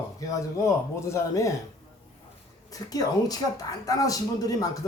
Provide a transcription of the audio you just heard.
그래가지고 모든 사람이 특히 엉치가 단단하신 분들이 많거든.